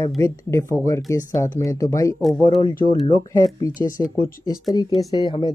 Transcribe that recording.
With defogger के साथ में। तो भाई ओवरऑल जो लुक है पीछे से कुछ इस तरीके से हमें